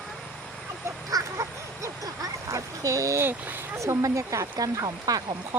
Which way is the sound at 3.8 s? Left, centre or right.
Right.